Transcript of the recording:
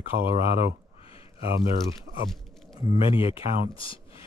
Colorado. There are many accounts.